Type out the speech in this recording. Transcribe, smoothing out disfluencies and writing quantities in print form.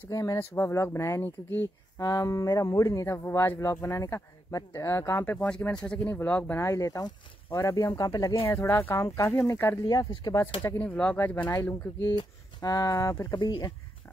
चुके हैं। मैंने सुबह व्लॉग बनाया नहीं क्योंकि मेरा मूड नहीं था वो आज व्लॉग बनाने का, बट काम पे पहुंच के मैंने सोचा कि नहीं व्लॉग बना ही लेता हूँ। और अभी हम काम पे लगे हैं, थोड़ा काम काफ़ी हमने कर लिया, फिर उसके बाद सोचा कि नहीं व्लॉग आज बना ही लूँ क्योंकि फिर कभी।